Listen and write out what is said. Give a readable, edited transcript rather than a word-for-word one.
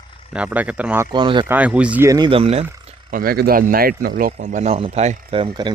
ને આપણા ખેતરમાં હાંકવાનું છે. કાંઈ હુજીએ નહીં તમને, પણ મેં કીધું આજ નાઇટનો બ્લોગ પણ બનાવવાનો થાય તો એમ કરીને.